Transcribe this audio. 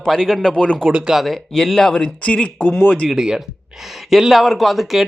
പരിഗണന പോലും കൊടുക്കാതെ എല്ലാവരും ചിരി കുമ്മോജി ഇടുകയാണ്. എല്ലാവർക്കും അത്.